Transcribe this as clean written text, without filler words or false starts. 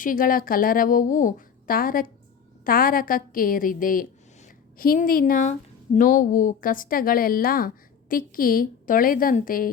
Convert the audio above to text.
ಪಕ್ಷಿಗಳ ಕಲರವವೂ ತಾರಕಕ್ಕೇರಿದೆ. ಹಿಂದಿನ ನೋವು ಕಷ್ಟಗಳೆಲ್ಲ ತಿಕ್ಕಿ ತೊಳೆದಂತೆ.